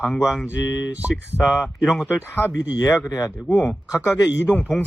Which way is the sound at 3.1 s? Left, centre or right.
Left.